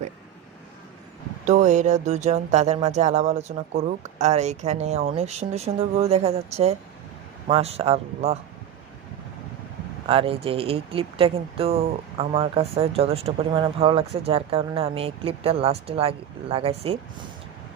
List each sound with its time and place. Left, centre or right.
1.5 s speech: right
10.1 s speech: right